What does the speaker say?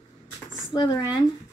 Slytherin.